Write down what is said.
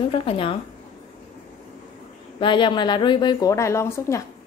Rất là nhỏ. Và dòng này là ruby của Đài Loan xuất Nhật.